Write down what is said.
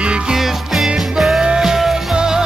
He gives me more love.